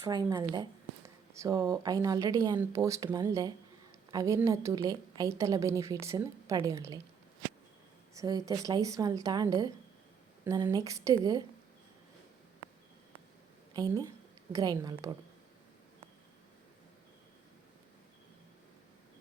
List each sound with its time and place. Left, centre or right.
0.0 s speech: centre
8.1 s speech: centre
13.7 s speech: centre